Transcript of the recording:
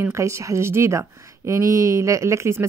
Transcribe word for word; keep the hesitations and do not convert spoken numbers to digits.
نقيس شي حاجة جديدة. يعني الا كليت.